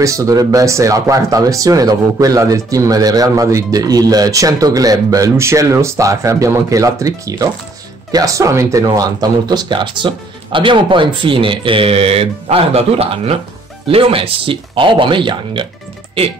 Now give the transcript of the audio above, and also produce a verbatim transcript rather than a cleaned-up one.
Questo dovrebbe essere la quarta versione dopo quella del team del Real Madrid, il cento Club, l'U C L All Star. Abbiamo anche l'Hat-Trick Hero che ha solamente novanta, molto scarso. Abbiamo poi infine eh, Arda Turan, Leo Messi, Aubameyang e